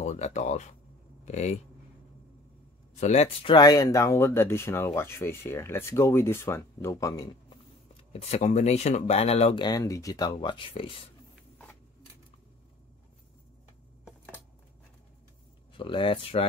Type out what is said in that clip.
At all. Okay, so let's try and download the additional watch face here. Let's go with this one, Dopamine. It's a combination of analog and digital watch face. So let's try.